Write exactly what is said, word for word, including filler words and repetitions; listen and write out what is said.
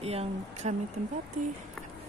Yang kami tempati.